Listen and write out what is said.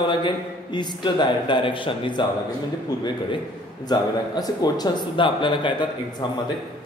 लागेल? ईस्ट डायरेक्शननी जावं लागेल, म्हणजे पूर्वेकडे जावे लागेल. असे क्वेश्चन सुद्धा आपल्याला काय येतात एक्झाममध्ये.